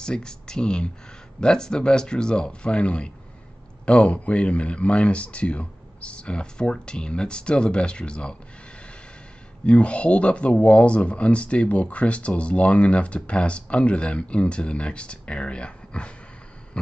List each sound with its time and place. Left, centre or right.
0.0 s speech: centre
9.7 s speech: left
16.8 s a sound: centre